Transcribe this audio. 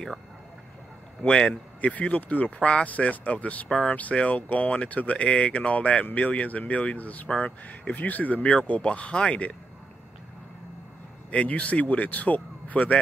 When if you look through the process of the sperm cell going into the egg and all that, millions and millions of sperm, if you see the miracle behind it and you see what it took for that.